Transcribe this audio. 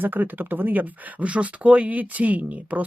Закриті, тобто вони як в жорсткої тіні. Просто.